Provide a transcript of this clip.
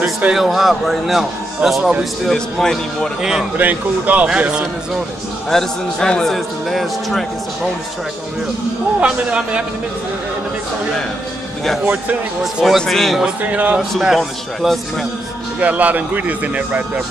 It's still hot right now. That's why we still There's plenty more to come. It ain't cooled off yet, huh? Madison is on it. Madison is on it. Madison is the last track. It's a bonus track on here. Ooh, how many in the mix on here? Man, we got 14. 14. 14, huh? Two bonus tracks. Plus minus. We got a lot of ingredients in that right there.